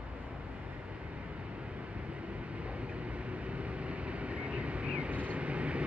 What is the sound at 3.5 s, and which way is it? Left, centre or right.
Vehicle, right.